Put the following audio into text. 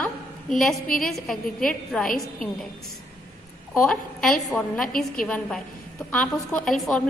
Laspeyres aggregate price index और L formula is given by. तो आप उसको एल फॉर्मूला।